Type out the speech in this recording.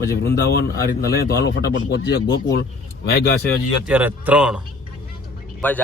પછી વૃંદાવન, આ રીતના લઈએ. તો હાલો ફટાફટ પહોંચીએ ગોકુળ. વાગ્યા છે હજી અત્યારે 3. ભાઈ.